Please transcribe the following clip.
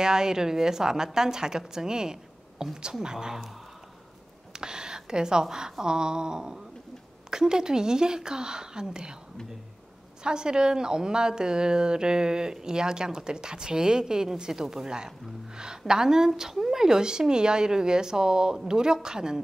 아이를 위해서 아마 딴 자격증이 엄청 많아요. 그래서 근데도 이해가 안 돼요. 네. 사실은 엄마들을 이야기한 것들이 다 제 얘기인지도 몰라요. 나는 정말 열심히 이 아이를 위해서 노력하는데.